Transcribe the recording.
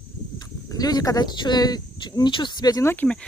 Люди, когда не чувствуют себя одинокими,